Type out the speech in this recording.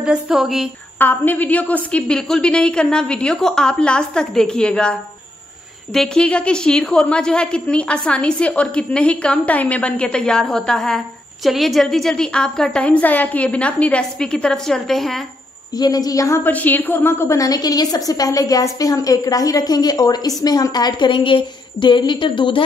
ज़बरदस्त होगी। आपने वीडियो को स्किप बिल्कुल भी नहीं करना, वीडियो को आप लास्ट तक देखिएगा। देखिएगा कि शीर खुरमा जो है कितनी आसानी से और कितने ही कम टाइम में बनके तैयार होता है। चलिए जल्दी जल्दी आपका टाइम ज़ाया किए बिना अपनी रेसिपी की तरफ चलते हैं। ये लें जी, यहाँ पर शीर खुरमा को बनाने के लिए सबसे पहले गैस पे हम एक कढ़ाई रखेंगे और इसमें हम ऐड करेंगे 1.5 लीटर दूध है।